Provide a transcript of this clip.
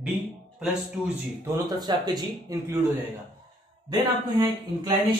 D plus 2g, दोनों तरफ से आपके g include हो जाएगा। Then आपको यहाँ एक इंक्लाइनेशन।